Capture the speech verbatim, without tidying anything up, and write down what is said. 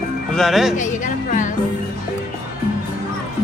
Was that it? Okay, you gotta press.